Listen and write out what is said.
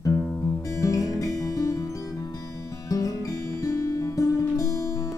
(no speech)